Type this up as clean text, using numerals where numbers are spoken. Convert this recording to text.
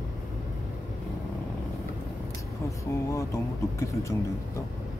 주파수가 너무 높게 설정되어 있어.